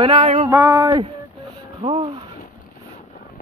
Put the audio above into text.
Bye.